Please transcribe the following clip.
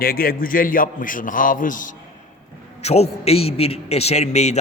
Ne güzel yapmışsın hafız. Çok iyi bir eser meydana.